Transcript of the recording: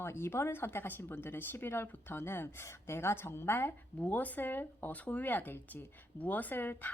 2번을 선택하신 분들은 11월부터는 내가 정말 무엇을 소유해야 될지, 무엇을